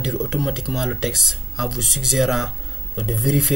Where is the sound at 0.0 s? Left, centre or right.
Centre.